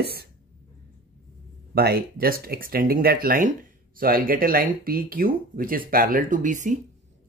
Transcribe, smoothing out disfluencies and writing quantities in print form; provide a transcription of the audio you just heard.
By just extending that line. So I'll get a line PQ which is parallel to BC.